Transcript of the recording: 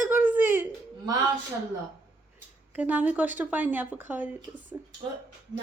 করছি। মাশাআল্লাহ। কেন আমি কষ্ট পাইনি, আপু খাওয়াই দিতেছে। না।